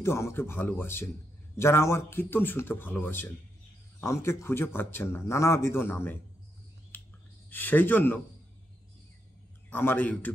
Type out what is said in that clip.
তো আমাকে ভালোবাসেন, যারা আমার কীর্তন শুনতে ভালোবাসেন, আমাকে খুঁজে পাচ্ছেন না নানাবিধ নামে, সেই জন্য আমার এই ইউটিউব।